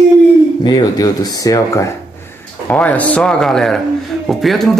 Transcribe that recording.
Meu Deus do céu, cara. Olha só, galera. O Pedro não